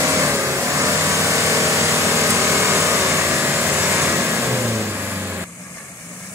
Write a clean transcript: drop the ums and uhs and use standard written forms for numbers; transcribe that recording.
(no speech)